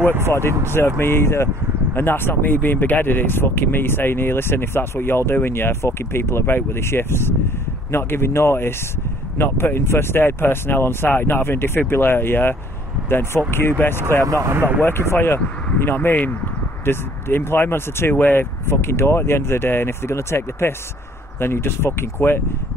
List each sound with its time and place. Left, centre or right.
0.7 s speech: left
14.2 s speech: right
14.5 s speech: right
14.8 s speech: left